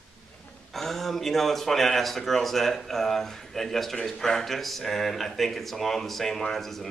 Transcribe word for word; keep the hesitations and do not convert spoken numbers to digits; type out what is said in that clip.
Um, you know, it's funny, I asked the girls that uh, at yesterday's practice, and I think it's along the same lines as the